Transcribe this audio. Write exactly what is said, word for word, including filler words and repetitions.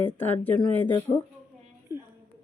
তার জন্য এ দেখো।